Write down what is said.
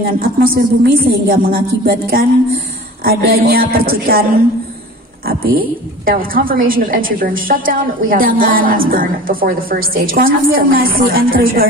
Dengan atmosfer bumi sehingga mengakibatkan adanya percikan api. Now, with confirmation of entry burn shutdown, we have one last burn before the first stage Konfirmasi entry burn.